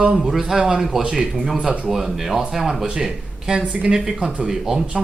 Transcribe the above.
물을 사용하는 것이 동명사 주어였네요. 사용하는 것이 can significantly 엄청.